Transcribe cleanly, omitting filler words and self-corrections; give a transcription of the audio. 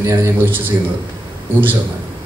തന്നെയാണ് ഞങ്ങൾ വിശ്വസിക്കുന്നത്, 100%.